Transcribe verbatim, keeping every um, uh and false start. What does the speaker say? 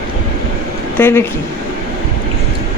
তাই নাকি?